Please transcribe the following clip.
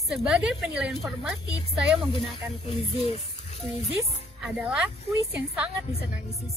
Sebagai penilaian formatif, saya menggunakan Quizizz. Quizizz adalah kuis yang sangat disenangi siswa.